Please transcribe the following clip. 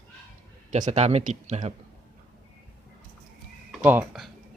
จะสตาร์ทไม่ติดนะครับ ก็